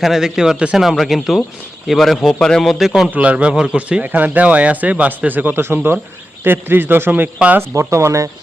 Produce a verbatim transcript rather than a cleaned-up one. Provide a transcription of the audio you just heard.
এখানে দেখতে পারতেছেন আমরা কিন্তু এবারে হোপারের মধ্যে কন্ট্রোলার ব্যবহার করছি। এখানে দেওয়াই আছে, বাঁচতেছে কত সুন্দর তেত্রিশ দশমিক পাঁচ বর্তমানে।